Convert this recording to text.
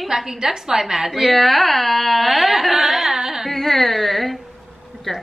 Quacking ducks fly madly. Yeah. Yeah. Okay.